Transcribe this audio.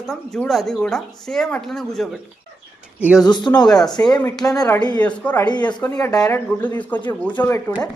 చూడు, అది కూడా సేమ్ అట్లనే కూర్చోబెట్టు. ఇక చూస్తున్నావు కదా, సేమ్ ఇట్లనే రెడీ చేసుకో. రెడీ చేసుకొని ఇక డైరెక్ట్ గుడ్లు తీసుకొచ్చి కూర్చోబెట్టుడే.